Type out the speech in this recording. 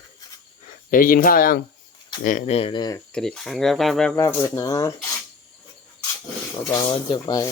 เดี๋ยวกินข้าวยัง แน่แน่แน่กระดิกหางแป๊บแป๊บแป๊บแป๊บเลยนะ ป๊าป๊าว่าจะไป